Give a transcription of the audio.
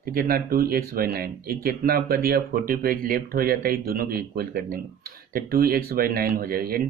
तो कितना 2x/9, ये कितना आपका दिया 40 पेज लेफ्ट हो जाता है, ये दोनों को इक्वल कर देंगे तो 2x/9 हो जाएगा, यानी।